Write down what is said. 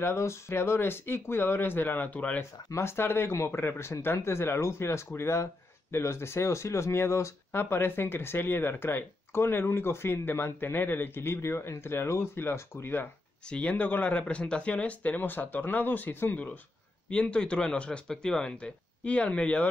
Creadores y cuidadores de la naturaleza. Más tarde, como representantes de la luz y la oscuridad, de los deseos y los miedos, aparecen Cresselia y Darkrai, con el único fin de mantener el equilibrio entre la luz y la oscuridad. Siguiendo con las representaciones, tenemos a Tornadus y Thundurus, viento y truenos respectivamente, y al mediador.